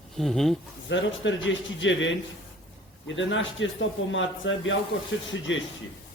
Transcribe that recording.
0,49, 11 100 po matce, białko 3,30.